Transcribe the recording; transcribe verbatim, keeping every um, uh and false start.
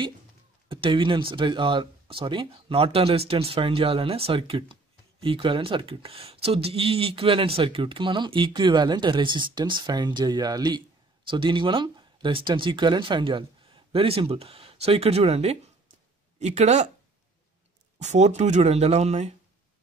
Thevenin's sorry Norton resistance find చేయాలనే circuit, equivalent circuit. So ఈ equivalent సర్క్యూట్కి మనం equivalent resistance find చేయాలి. So దీనికి మనం resistance equivalent find చేయాలి. Very simple. So ఇక్కడ చూడండి, ఇక్కడ ఫోర్ టూ చూడండి ఎలా ఉన్నాయి.